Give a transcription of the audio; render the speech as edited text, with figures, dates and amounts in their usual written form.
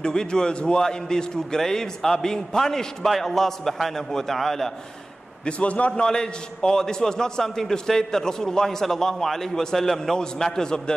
Individuals who are in these two graves are being punished by Allah subhanahu wa ta'ala. This was not knowledge, or this was not something to state that Rasulullah sallallahu alaihi wasallam knows matters of the